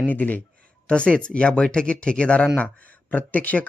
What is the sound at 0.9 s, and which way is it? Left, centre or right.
Speech, left.